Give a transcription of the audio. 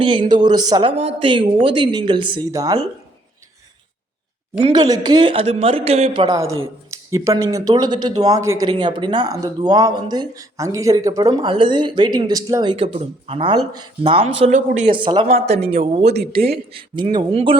இந்த ஒரு ஸலவாத்தை ஓதி நீங்கள் செய்தால் உங்களுக்கு அது மறுக்கவே படாது. இப்போ நீங்கள் தொழுதுட்டு துவா கேட்குறீங்க அப்படின்னா அந்த துவா வந்து அங்கீகரிக்கப்படும் அல்லது வெயிட்டிங் லிஸ்ட்டில் வைக்கப்படும். ஆனால் நாம் சொல்லக்கூடிய ஸலவாத்தை நீங்கள் ஓதிட்டு நீங்கள் உங்களோட.